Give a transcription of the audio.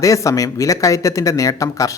അതേസമയം വിലക്കയറ്റത്തിന്റെ നേട്ടം.